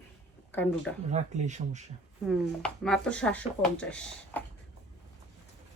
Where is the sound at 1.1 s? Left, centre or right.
Right.